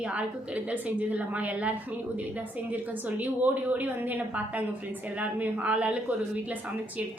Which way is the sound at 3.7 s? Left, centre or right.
Right.